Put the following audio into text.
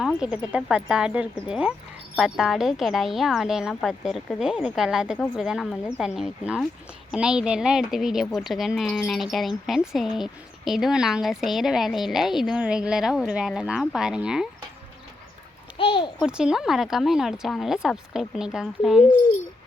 கிட்டத்தட்ட 10 ஆடு இருக்குது. 10 ஆடு, கிடாயி, ஆடு எல்லாம் 10 இருக்குது. இதுக்கு எல்லாத்துக்கும் இப்படி தான் நம்ம வந்து தண்ணி வைக்கணும். ஏன்னா இதெல்லாம் எடுத்து வீடியோ போட்டிருக்கேன்னு நினைக்காதீங்க ஃப்ரெண்ட்ஸ். இதுவும் நாங்கள் செய்கிற வேலையில் இதுவும் ரெகுலராக ஒரு வேலை தான். பாருங்கள், பிடிச்சிருந்தா மறக்காமல் என்னோடய சேனலை சப்ஸ்கிரைப் பண்ணிக்கோங்க ஃப்ரெண்ட்ஸ்.